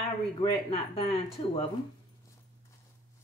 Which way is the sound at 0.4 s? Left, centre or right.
Left.